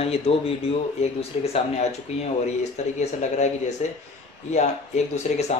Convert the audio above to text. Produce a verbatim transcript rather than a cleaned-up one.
ये दो वीडियो एक दूसरे के सामने आ चुकी हैं और ये इस तरीके से लग रहा है कि जैसे ये एक दूसरे के सामने।